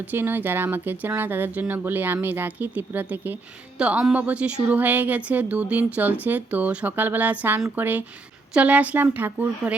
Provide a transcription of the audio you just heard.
চেনোই, যারা আমাকে চেনো না তাদের জন্য বলে আমি রাখি ত্রিপুরা থেকে। তো অম্বুবাচী শুরু হয়ে গেছে, দুদিন চলছে। তো সকালবেলা স্নান করে চলে আসলাম ঠাকুর ঘরে।